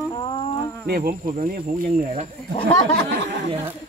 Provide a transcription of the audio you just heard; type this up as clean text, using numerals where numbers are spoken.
นี่ผมขุดตรงนี้ผมยังเหนื่อยแล้ว เนี่ยฮะ